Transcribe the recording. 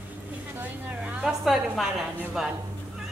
He's going around. कसरी मार हान्यो भाले।